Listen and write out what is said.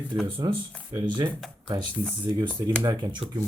Ettiriyorsunuz. Böylece ben şimdi size göstereyim derken çok yumuşak.